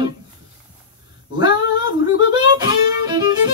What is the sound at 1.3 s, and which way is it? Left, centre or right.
Music, centre.